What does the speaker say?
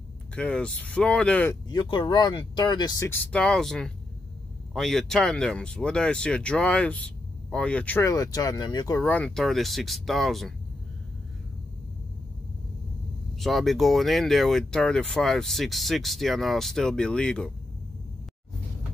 Because Florida, you could run 36,000 on your tandems, whether it's your drives or your trailer tandem, you could run 36,000. So I'll be going in there with 35,660 and I'll still be legal.